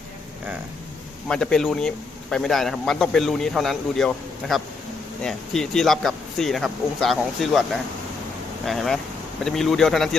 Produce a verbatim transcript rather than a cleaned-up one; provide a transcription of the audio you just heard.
อ่า มันจะเป็นรูนี้ไปไม่ได้นะครับ มันต้องเป็นรูนี้เท่านั้นรูเดียวนะครับ เนี่ยที่ที่รับกับซี่นะครับ องศาของซี่ลวดนะ อ่าเห็นไหมมันจะมีรูเดียวเท่านั้นที่